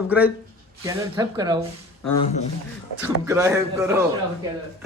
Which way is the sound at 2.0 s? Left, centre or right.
Left.